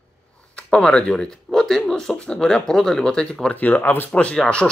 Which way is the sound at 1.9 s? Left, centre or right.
Centre.